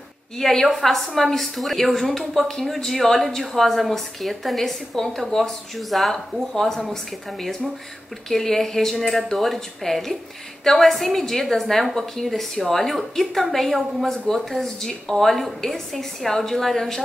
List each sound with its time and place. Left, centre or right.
0.4 s a woman's voice: centre
8.3 s a woman's voice: centre
14.1 s a woman's voice: centre